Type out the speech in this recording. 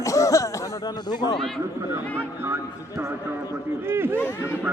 টানো টানো ঢুকো। লুৎফর রহমান খান সহ সভাপতি।